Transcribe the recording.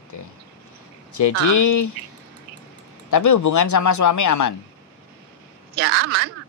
Jadi tapi hubungan sama suami aman? Ya aman.